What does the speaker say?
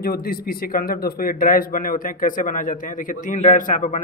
जो इस पीसी के अंदर दोस्तों ये ड्राइव्स बने होते हैं, कैसे बनाए जाते हैं। देखिए 3 ड्राइव्स यहाँ पे बने।